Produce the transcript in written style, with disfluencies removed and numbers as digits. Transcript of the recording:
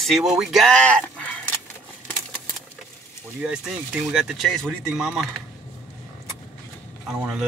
See what we got. What do you guys think? Think we got the chase? What do you think, Mama? I don't want to look.